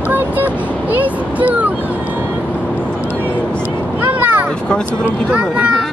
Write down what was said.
Jest drugi. Mama! No i w końcu drugi tunel.